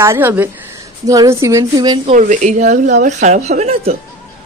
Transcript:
কাজ হবে, ধরো সিমেন্ট ফিমেন্ট পড়বে, এই জায়গাগুলো আবার খারাপ হবে না তো?